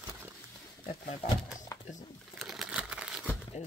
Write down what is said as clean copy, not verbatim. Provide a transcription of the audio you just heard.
If my box isn't.